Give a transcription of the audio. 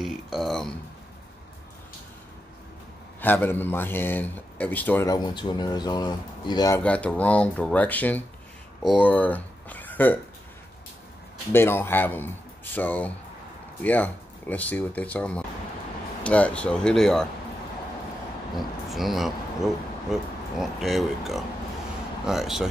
Having them in my hand. Every store that I went to in Arizona, either I've got the wrong direction or they don't have them. So yeah, let's see what they're talking about. All right, so here they are. Zoom out. Oh, oh, oh, there we go. All right, so